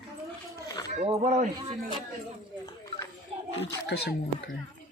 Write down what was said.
हो, बोला वहिनी. कशामुळे काय?